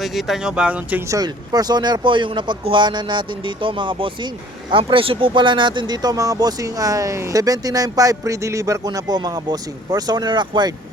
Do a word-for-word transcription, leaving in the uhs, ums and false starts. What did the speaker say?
Makikita nyo, bagong change oil. First owner po yung napagkuhanan natin dito, mga bossing. Ang presyo po pala natin dito, mga bossing, ay seventy-nine five, pre-deliver ko na po, mga bossing. First owner acquired.